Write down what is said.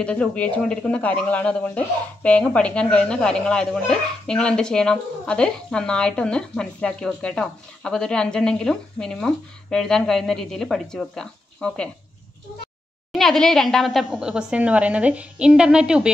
ജീവിതത്തിൽ ഉപയോഗിച്ചുകൊണ്ടിരിക്കുന്ന കാര്യങ്ങളാണ്. അതുകൊണ്ട് വേഗം പഠിക്കാൻ കഴിയുന്ന കാര്യങ്ങളായതുകൊണ്ട് നിങ്ങൾ എന്ത് ചെയ്യണം, അത് നന്നായിട്ടൊന്ന് മനസ്സിലാക്കി വെക്കുക കേട്ടോ. അപ്പോൾ അതൊരു 5 എണ്ണമെങ്കിലും മിനിമം എഴുതാൻ കഴിയുന്ന രീതിയിൽ പഠിച്ചു വെക്കുക. ഓക്കെ, പിന്നെ അതിൽ രണ്ടാമത്തെ ക്വസ്റ്റ്യൻ എന്ന് പറയുന്നത് ഇന്റർനെറ്റ്.